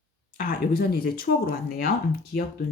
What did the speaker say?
아, 여기서는 이제 추억으로 왔네요. 기억 또는.